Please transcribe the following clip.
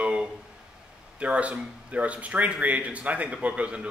There are some strange reagents, and I think the book goes into